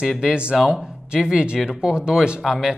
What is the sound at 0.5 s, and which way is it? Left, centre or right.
A woman's voice, centre.